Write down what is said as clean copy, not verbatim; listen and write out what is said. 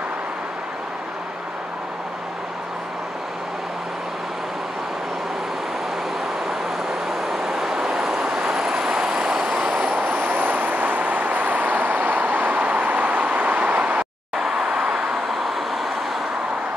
(no speech)